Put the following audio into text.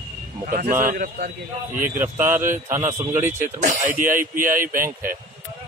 मुकदमा गिरफ्तार किया गया? ये गिरफ्तार थाना सुनगढ़ी क्षेत्र में IDBI bank है।